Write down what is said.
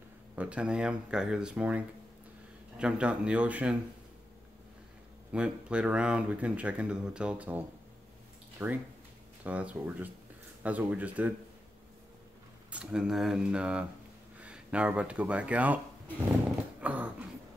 About 10 a.m. Got here this morning. Jumped out in the ocean. Went, played around. We couldn't check into the hotel till 3. So that's what we just did. And then now we're about to go back out.